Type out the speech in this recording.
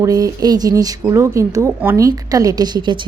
এই জিনিসগুলো কিন্তু অনেকটা লেটে শিখেছে।